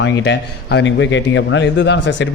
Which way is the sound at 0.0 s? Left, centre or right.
Left.